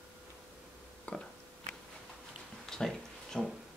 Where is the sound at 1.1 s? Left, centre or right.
Left.